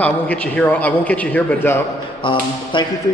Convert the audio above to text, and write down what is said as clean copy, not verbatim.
I won't get you here. I won't get you here, but thank you for.